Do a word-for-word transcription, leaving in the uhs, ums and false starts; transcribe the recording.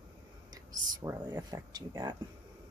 swirly effect you get.